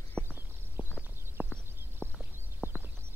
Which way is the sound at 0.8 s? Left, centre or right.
Right.